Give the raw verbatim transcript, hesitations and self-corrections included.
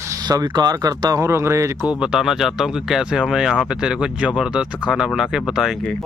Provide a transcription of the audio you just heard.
स्वीकार करता हूँ और अंग्रेज को बताना चाहता हूँ कि कैसे हमें यहाँ पे तेरे को ज़बरदस्त खाना बना के बताएंगे।